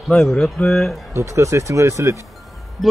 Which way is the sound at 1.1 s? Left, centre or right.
Right.